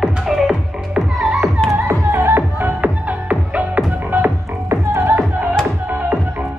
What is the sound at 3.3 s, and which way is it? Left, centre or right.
Music, right.